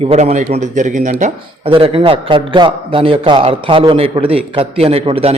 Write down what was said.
ఇవ్వడం అనేటువంటిది జరిగిందంట. అదే రకంగా ఖడ్గా దాని యొక్క అర్థాలు అనేటువంటిది కత్తి అనేటువంటి దాని.